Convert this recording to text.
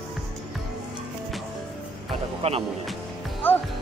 Haetaanko kananmunia? Oh.